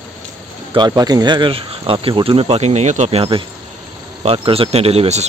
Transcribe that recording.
Car parking है, अगर आपके होटल में पार्किंग नहीं है तो आप यहाँ पे पार्क कर सकते हैं डेली बेसिस।